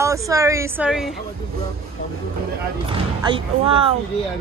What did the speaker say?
Oh, sorry, sorry. Wow.